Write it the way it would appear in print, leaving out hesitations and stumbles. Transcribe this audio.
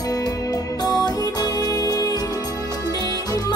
Tôi đi, đi.